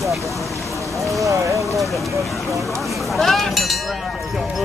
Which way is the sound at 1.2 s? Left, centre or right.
Right.